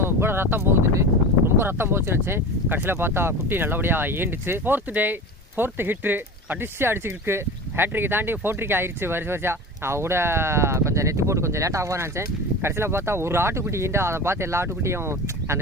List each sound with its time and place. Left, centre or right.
0.0 s speech: right